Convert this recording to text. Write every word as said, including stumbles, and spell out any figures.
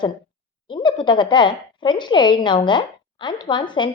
இந்த புத்தகத்தை ஃப்ரெஞ்சில் எழுதினவங்க அன்ட்வான் சென்ட்.